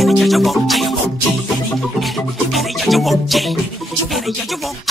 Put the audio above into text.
You okay?